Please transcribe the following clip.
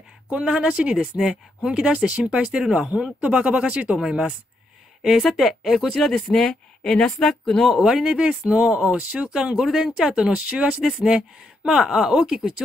こんな話にですね、本気出して心配しているのは本当バカバカしいと思います。さて、こちらですね、ナスダックの終値ベースの週間ゴールデンチャートの週足ですね。まあ、大きく